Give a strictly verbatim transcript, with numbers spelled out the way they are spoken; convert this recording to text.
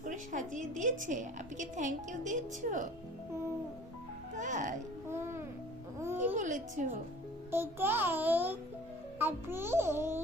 করে সাজিয়ে দিয়েছে। আপিকে thank you দিয়েছো? তাই? কি বলেছো? এটা। আপি।